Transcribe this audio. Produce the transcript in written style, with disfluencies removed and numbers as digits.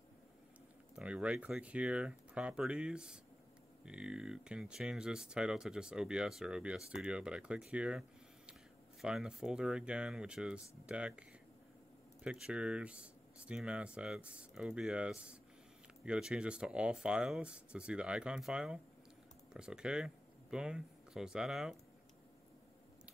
Then we right click here, properties. You can change this title to just OBS or OBS Studio, but I click here, find the folder again, which is Deck, Pictures, Steam Assets, OBS. You got to change this to all files to see the icon file. Press OK, boom, close that out.